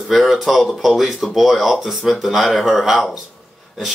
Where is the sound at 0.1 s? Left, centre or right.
Centre.